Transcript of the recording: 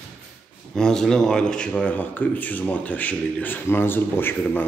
Mənzilin aylıq kirayə haqqı 300 manat təşkil edir. Mənzil boş bir mənzildir.